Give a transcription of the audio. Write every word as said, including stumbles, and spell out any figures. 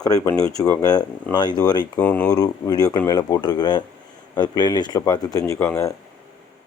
Subscribe பண்ணி வச்சுக்கோங்க. நான் இது வரைக்கும் நூறு வீடியோக்கள் மேலே போட்டிருக்கிறேன். அது ப்ளேலிஸ்ட்டில் பார்த்து தெரிஞ்சுக்கோங்க.